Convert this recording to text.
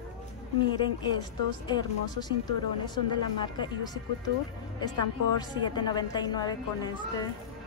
Miren estos hermosos cinturones, son de la marca Juicy Couture. Están por $7.99 con este.